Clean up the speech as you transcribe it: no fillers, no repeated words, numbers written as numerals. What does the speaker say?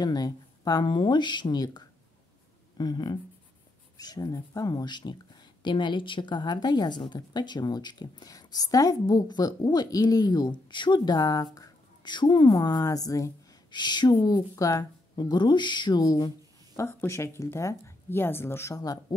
Помощник. Şını, помощник. Deməli, ЧК harda yazıldı? Почемучки. Вставь буквы У или Ю. Чудак, чумазый, щука, грущу. Bax, bu şəkildə yazılır uşaqlar.